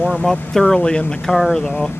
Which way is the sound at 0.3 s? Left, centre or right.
Centre.